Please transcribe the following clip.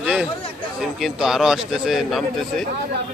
যে সিম কিন্তু আরো আসতেছে, নামতেছে।